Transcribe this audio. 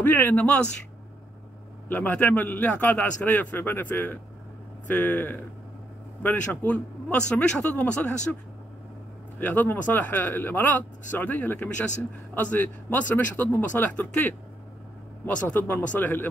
طبيعي ان مصر لما هتعمل لها قاعدة عسكرية في بني شنقول، مصر مش هتضمن مصالح اثيوبيا، هي هتضمن مصالح الإمارات السعودية، لكن مش قصدي مصر مش هتضمن مصالح تركيا، مصر هتضمن مصالح.